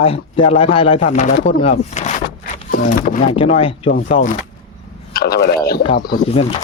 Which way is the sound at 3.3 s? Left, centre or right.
Left.